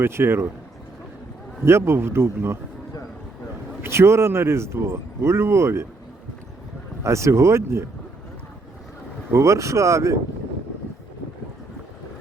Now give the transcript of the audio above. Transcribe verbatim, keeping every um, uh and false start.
Вечеру. Я був в Дубно. Вчора на Різдво у Львові. А сьогодні у Варшаві.